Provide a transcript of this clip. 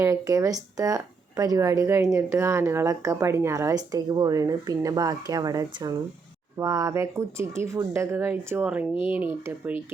കിഴക്കേ വശത്തെ പരിപാടി കഴിഞ്ഞിട്ട് ആനകളൊക്കെ പടിഞ്ഞാറ് വശത്തേക്ക് പോവുകയാണ്. പിന്നെ ബാക്കി അവിടെ വെച്ചാണ്. വാവയൊക്കെ ഉച്ചയ്ക്ക് ഫുഡൊക്കെ കഴിച്ച് ഉറങ്ങി എണീറ്റപ്പോഴേക്കും.